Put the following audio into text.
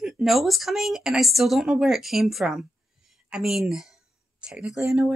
Know was coming, and I still don't know where it came from. I mean, technically I know where